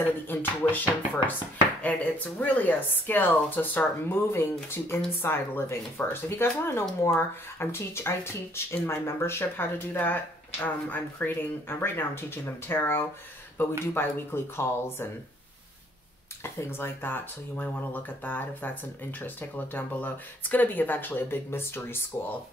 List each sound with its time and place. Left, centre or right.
0.0 s speech: left
16.5 s speech: left